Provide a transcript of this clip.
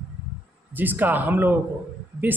जिसका हम लोगों को।